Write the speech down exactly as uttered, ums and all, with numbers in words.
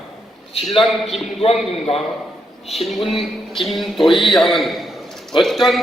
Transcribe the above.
신랑 김두한 군과 신부 김도희 양은 어떠한